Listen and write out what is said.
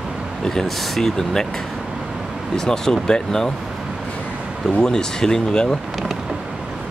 You can see the neck. It's not so bad now. The wound is healing well.